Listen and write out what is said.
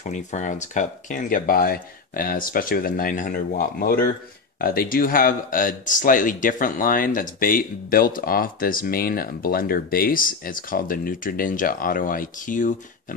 24-ounce cup can get by, especially with a 900 watt motor. They do have a slightly different line that's built off this main blender base. It's called the NutriNinja Auto IQ, and